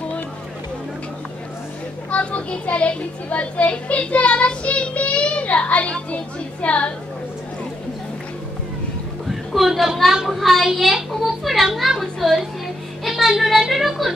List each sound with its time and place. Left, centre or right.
2.0 s a child's voice: left
9.3 s speech: centre
10.2 s child singing: centre
10.8 s a sound: centre
11.1 s a child's voice: centre
13.0 s music: centre
13.4 s a sound: centre